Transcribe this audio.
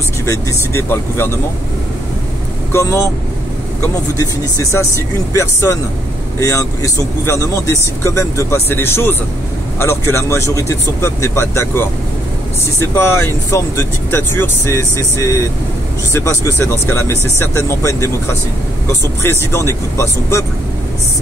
Qui va être décidé par le gouvernement. Comment vous définissez ça si une personne et son gouvernement décident quand même de passer les choses alors que la majorité de son peuple n'est pas d'accord? Si c'est pas une forme de dictature, je sais pas ce que c'est dans ce cas-là, mais c'est certainement pas une démocratie. Quand son président n'écoute pas son peuple,